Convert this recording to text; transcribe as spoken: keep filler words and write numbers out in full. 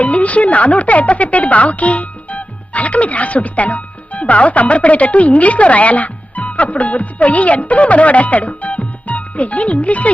పెళ్లి విషయం నా నోటితో ఎట్టా చెప్పేది బావకి? పలక మీద రాసి చూపిస్తాను. బావ సంబరపడేటట్టు ఇంగ్లీష్ లో రాయాలా? అప్పుడు మురిసిపోయి ఎంతలో మనవాడేస్తాడు. పెళ్లిని ఇంగ్లీష్ లో.